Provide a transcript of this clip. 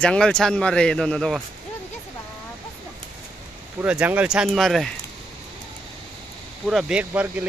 जंगल छान मार रहे हैं दोनों, देखो। पूरा जंगल छान मार रहे हैं। पूरा बैग भर के।